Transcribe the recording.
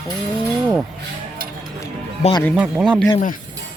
โอ้ บ้านนี้มักหมอลำแฮงนะ